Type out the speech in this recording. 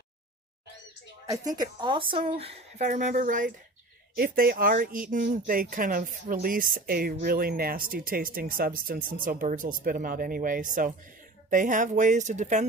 I think it also, if I remember right, if they are eaten, they kind of release a really nasty tasting substance, and so birds will spit them out anyway. So they have ways to defend.